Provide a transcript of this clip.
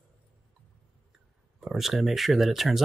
But we're just going to make sure that it turns